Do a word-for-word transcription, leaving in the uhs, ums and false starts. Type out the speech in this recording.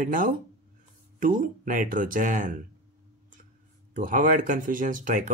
Now two nitrogen. To avoid confusion, strike.